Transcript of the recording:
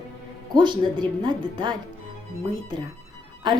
Кожна дрібна деталь, митра,